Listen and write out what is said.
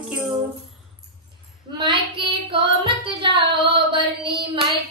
You. मायके को मत जाओ बरनी, मायके।